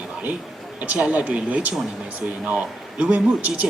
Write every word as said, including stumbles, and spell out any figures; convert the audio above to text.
ပါတယ်။အချက်အလက်တွေလွဲချော်နေမယ်ဆိုရင်တော့လူဝင်မှုကြီးကြပ်